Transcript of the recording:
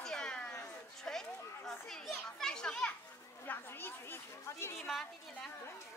点锤，啊，弟弟赢了，弟上，两局，一局一局，好，弟弟吗？弟弟来。